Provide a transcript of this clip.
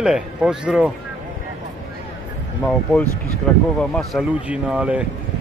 Tyle. Pozdro z Małopolski, z Krakowa, masa ludzi, no ale